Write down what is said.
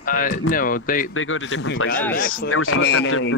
No, they go to different places. They were supposed to have different.